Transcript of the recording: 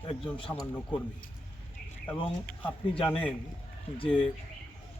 একজন সামান্য কর্মী। এবং আপনি জানেন যে